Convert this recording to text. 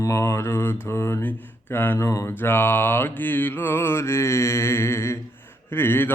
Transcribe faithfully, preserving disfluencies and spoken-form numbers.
মরধ্বনি কেন জাগিল রে? হৃদয়।